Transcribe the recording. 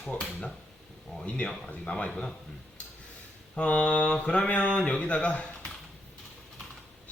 거 있나? 있네요. 아직 남아있구나. 그러면 여기다가.